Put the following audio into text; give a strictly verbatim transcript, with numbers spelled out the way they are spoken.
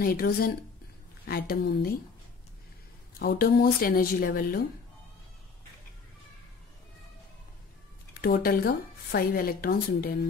Nitrogen atom ఉంది. Outer most energy లెవెల్లో టోటల్గా ఫైవ్ ఎలక్ట్రాన్స్ ఉంటాయి అన్నమాట.